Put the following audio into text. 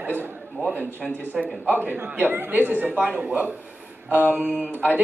It's more than 20 seconds. Okay, yeah, this is the final work. I